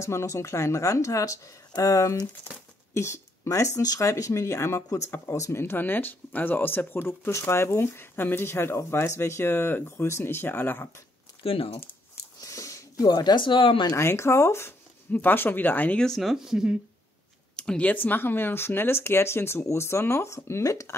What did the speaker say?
Dass man noch so einen kleinen Rand hat. Meistens schreibe ich mir die einmal kurz ab aus dem Internet, also aus der Produktbeschreibung, damit ich halt auch weiß, welche Größen ich hier alle habe. Genau. Ja, das war mein Einkauf. War schon wieder einiges, ne? Und jetzt machen wir ein schnelles Kärtchen zu Ostern noch mit